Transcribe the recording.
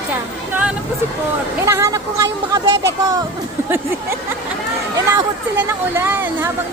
Siya. Nahanap ko si Paul. Hinahanap ko nga yung mga bebe ko. Inabot sila ng ulan habang